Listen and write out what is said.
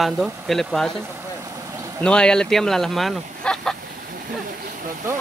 ¿Qué le pasa? No, a ella le tiemblan las manos.